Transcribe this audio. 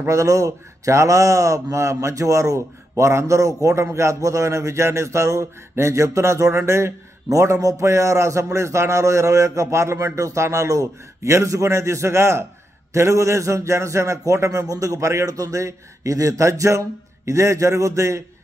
ప్రజలు చాలా మంచివారు. వారందరూ కూటమికి అద్భుతమైన విజయాన్ని ఇస్తారు. నేను చెప్తున్నా చూడండి, 136 అసెంబ్లీ స్థానాలు, 21 పార్లమెంటు స్థానాలు గెలుచుకునే దిశగా తెలుగుదేశం జనసేన కూటమి ముందుకు పరిగెడుతుంది. ఇది తథ్యం, ఇదే జరుగుద్ది.